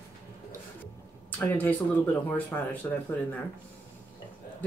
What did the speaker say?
I can taste a little bit of horseradish that I put in there.